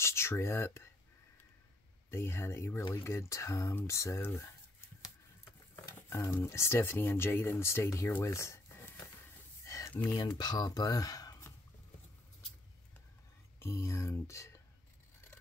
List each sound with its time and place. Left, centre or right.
0.0 s speech: left
2.0 s speech: left
6.0 s speech: left
10.1 s speech: left
13.6 s speech: left